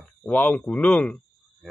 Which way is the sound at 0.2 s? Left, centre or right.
Centre.